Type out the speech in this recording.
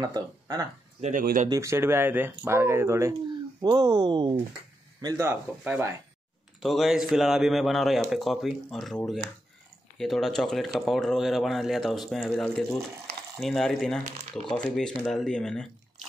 तो है ना। इधर देखो, इधर दीप सेठ भी आए थे, बाहर गए थे थोड़े। वो मिलता हूँ आपको, बाय बाय। तो गाइस फिलहाल अभी मैं बना रहा हूँ यहाँ पे कॉफ़ी और उड़ गया। ये थोड़ा चॉकलेट का पाउडर वगैरह बना लिया था, उसमें अभी डालते दूध। नींद आ रही थी ना तो कॉफ़ी भी इसमें डाल दी है मैंने।